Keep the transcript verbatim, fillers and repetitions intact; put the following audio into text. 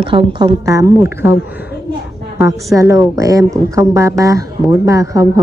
Không không tám một không hoặc Zalo của em cũng không ba ba bốn ba không.